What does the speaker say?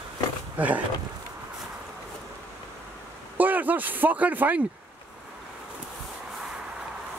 Where is this fucking thing?